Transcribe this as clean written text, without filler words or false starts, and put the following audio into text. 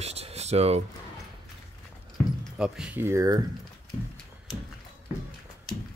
So up here.